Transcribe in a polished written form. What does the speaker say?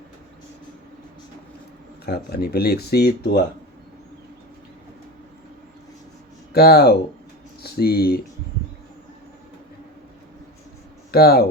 ครับ อันนี้เป็นเลขสี่ตัว 9 4 9